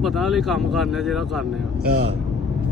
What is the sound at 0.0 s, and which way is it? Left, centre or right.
Speech, centre.